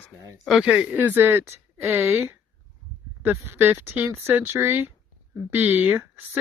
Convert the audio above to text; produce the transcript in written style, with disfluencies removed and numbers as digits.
Nice. Okay, is it A, the 15th century, B,